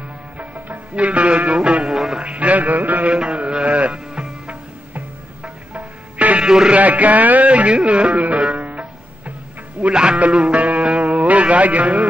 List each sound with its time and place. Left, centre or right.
0.9 s music: right
2.0 s music: centre
2.2 s music: right
3.2 s music: right
5.4 s music: right
6.4 s music: centre
6.7 s music: right
9.8 s speech: right